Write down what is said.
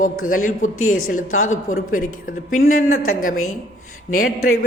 போக்குகளில் புத்தியை செலுத்தாத பொறுப்பு இருக்கிறது. பின்னென்ன தங்கமே, நேற்றை